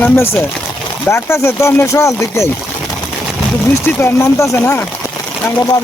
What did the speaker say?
নামেছে, ডাকতেছে তো আপনার সকাল থেকেই, কিন্তু বৃষ্টি তো আর নামতাছে না। আমরা।